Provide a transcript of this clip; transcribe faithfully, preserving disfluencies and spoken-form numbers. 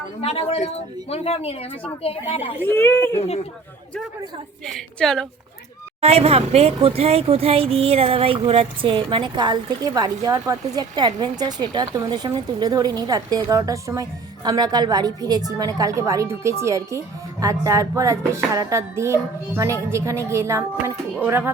Tata করে দাও, মন খারাপ নিয়ে নয়, হাসি মুখে টাটা। চলো। সবাই ভাববে কোথায় কোথায় দিয়ে দাদাভাই ঘোরাচ্ছে। মানে কাল থেকে বাড়ি যাওয়ার পথে যে একটা অ্যাডভেঞ্চার, সেটা তোমাদের সামনে তুলে ধরিনি। রাত্রি এগারোটার সময় আমরা কাল বাড়ি ফিরেছি, মানে কালকে বাড়ি ঢুকেছি আর কি। আর তারপর আজকে সারাটা দিন মানে যেখানে গেলাম, মানে ওরা ভাব।